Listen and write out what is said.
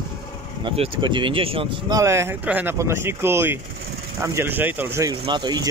No tu jest tylko 90, no ale trochę na podnośniku i tam gdzie lżej, to lżej już ma, to idzie.